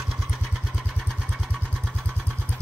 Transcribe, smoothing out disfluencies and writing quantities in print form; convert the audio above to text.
(no speech)